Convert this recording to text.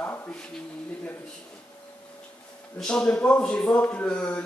Harpe et puis les percussions. Le chant d'un pauvre, j'évoque.